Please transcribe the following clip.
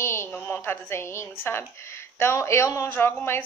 Montar desenho, sabe? Então, eu não jogo mais.